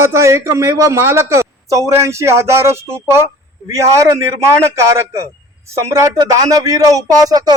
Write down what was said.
एकमेव मालक, 84,000 स्तूप विहार निर्माण कारक, सम्राट दानवीर उपासक.